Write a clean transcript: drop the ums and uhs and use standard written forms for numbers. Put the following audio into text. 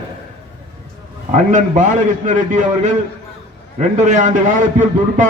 அண்ணன் பாலகிருஷ்ண ரெட்டி அவர்கள் 2.5 ஆண்டு காலத்தில்.